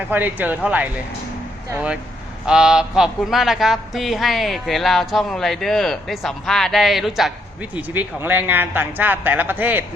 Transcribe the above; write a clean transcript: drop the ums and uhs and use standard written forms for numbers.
ไม่ค่อยได้เจอเท่าไหร่เลย โอ้ย ขอบคุณมากนะครับที่ให้เขยลาวช่องไรเดอร์ได้สัมภาษณ์ได้รู้จักวิถีชีวิตของแรงงานต่างชาติแต่ละประเทศ.